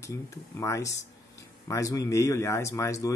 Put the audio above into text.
quinto, mais 1,5, aliás, mais